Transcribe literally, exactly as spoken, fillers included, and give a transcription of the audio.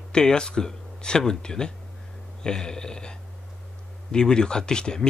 で安くセブンっていうね、えー、ディーブイディーを買ってきて見